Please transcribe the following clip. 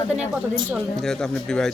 নিয়ে কতদিন চলবে? যেহেতু আপনি বিবাহিত।